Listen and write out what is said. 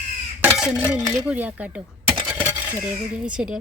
കുറച്ചുകൂടി വലിയ കുഴിയാക്കാട്ടോ, ചെറിയ കുഴി ശരിയാ.